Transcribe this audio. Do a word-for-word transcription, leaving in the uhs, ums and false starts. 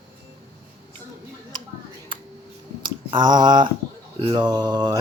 อร่อย